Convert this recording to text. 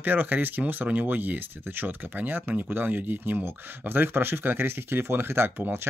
Во-первых, корейский мусор у него есть, это четко понятно, никуда он ее деть не мог. Во-вторых, прошивка на корейских телефонах и так по умолчанию.